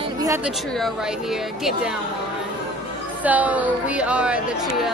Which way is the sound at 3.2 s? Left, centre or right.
Centre.